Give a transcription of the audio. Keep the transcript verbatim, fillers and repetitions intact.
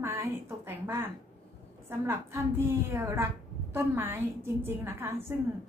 ไม้ตกแต่งบ้าน สำหรับท่านที่รักต้นไม้จริงๆนะคะ ซึ่ง